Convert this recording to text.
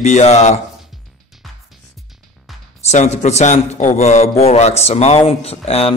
Be 70% of borax amount and